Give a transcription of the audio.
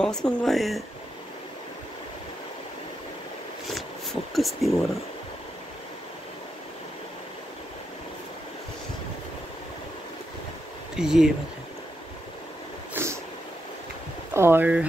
Sauce मंगवाए हैं, focus नहीं हो रहा, तो ये वाले। और।